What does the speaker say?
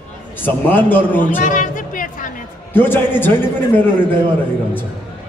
सम्मान गर्नुहुन्छ, त्यो चाहिँ नि जहिले पनि मेरो हृदयमा रहिरहन्छ।